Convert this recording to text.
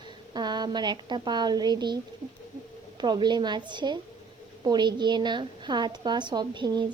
আমার একটা পা অলরেডি প্রবলেম আছে, পড়ে গিয়ে না হাত পা সব ভেঙে।